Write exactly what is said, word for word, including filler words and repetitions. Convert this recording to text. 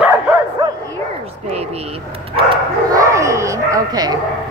Ears, baby. Hi. Okay.